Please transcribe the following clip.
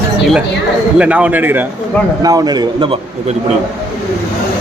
இல்லை இல்லை, நான் ஒன்று எடுக்கிறேன், நான் ஒன்று எடுக்கிறேன். இந்தப்பா, இது கொஞ்சம் பிடிக்கும்.